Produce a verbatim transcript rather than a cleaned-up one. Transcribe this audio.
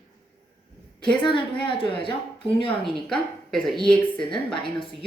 계산을 또 해줘야죠. 동류항이니까. 그래서 이엑스는 마이너스 육.